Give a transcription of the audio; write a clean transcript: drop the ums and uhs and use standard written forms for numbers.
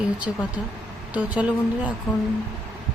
এই হচ্ছে কথা। তো চলো বন্ধুরা, এখন।